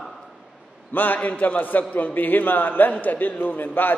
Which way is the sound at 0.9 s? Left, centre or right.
Left.